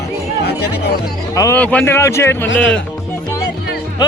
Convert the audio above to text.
अहो, कोणत्या गावचे आहेत म्हणलं?